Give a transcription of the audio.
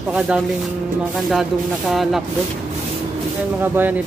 Napakadaming mga kandadong nakalock doon. Ayan mga bayan,